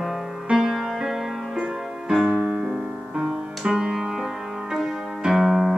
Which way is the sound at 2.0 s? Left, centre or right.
Centre.